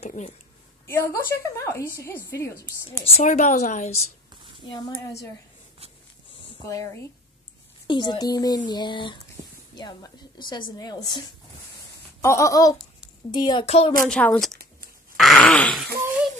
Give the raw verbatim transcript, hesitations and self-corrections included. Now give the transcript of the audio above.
Man. Yeah, go check him out. He's, his videos are sick. Sorry about his eyes. Yeah, my eyes are glary. He's a demon, yeah. Yeah, my, it says the nails. Oh, oh, oh. The uh, colorblind challenge. Ah!